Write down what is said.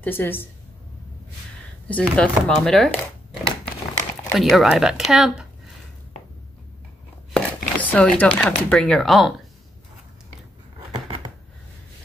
This is the thermometer when you arrive at camp, so you don't have to bring your own.